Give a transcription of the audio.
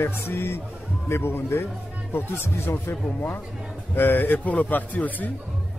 Merci les Burundais pour tout ce qu'ils ont fait pour moi et pour le parti aussi.